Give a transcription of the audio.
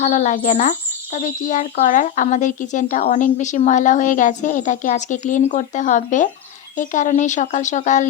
ভালো লাগে না। তবে কি আর করার, আমাদের কিচেনটা অনেক বেশি ময়লা হয়ে গেছে, এটাকে আজকে ক্লিন করতে হবে। এই কারণেই সকাল সকাল।